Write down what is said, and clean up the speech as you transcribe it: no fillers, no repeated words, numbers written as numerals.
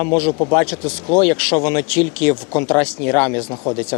Можу побачити скло, якщо воно тільки в контрастній рамі знаходиться.